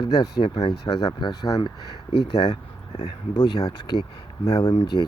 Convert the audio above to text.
Serdecznie Państwa zapraszamy i te buziaczki małym dzieciom.